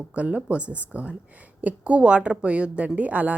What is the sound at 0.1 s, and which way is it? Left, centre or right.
Speech, right.